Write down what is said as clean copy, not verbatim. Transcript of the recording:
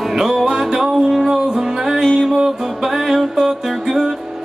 No, I don't know the name of the band, but they're good.